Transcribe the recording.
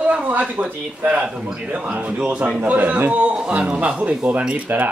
れはもうあちこち行ったらどこにでもある。もう量産型やね。これはもう、まあ古い工場に行ったら。